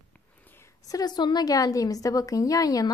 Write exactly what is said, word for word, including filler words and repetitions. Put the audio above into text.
Sıra sonuna geldiğimizde bakın yan yana.